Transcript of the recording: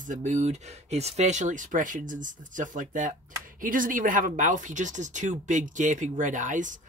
The mood, his facial expressions and stuff like that. He doesn't even have a mouth, he just has two big gaping red eyes.